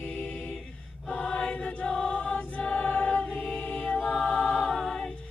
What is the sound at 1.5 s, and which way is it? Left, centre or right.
Chant, left.